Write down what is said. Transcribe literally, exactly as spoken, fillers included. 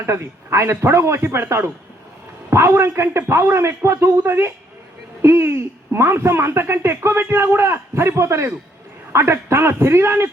అంటది. ఆయన తొడగోసి పెడతాడు. పావురం కంటే పావురం ఎక్కువ తూగుతుంది, ఈ మాంసం అంతకంటే ఎక్కువ పెట్టినా కూడా సరిపోతలేదు. అంటే తన శరీరాన్ని.